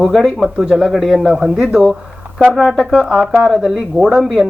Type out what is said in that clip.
ಭೂಗಡಿ ಮತ್ತು ಜಲಗಡಿಯನ್ನು ಹೊಂದಿದ್ದು, ಕರ್ನಾಟಕ ಆಕಾರದಲ್ಲಿ ಗೋಡಂಬಿಯನ್ನು.